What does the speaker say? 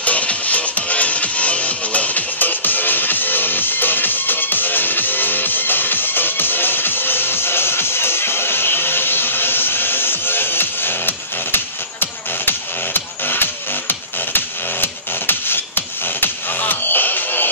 That's whenever.